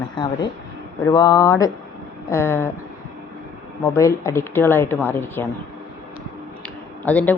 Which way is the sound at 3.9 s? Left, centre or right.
Centre.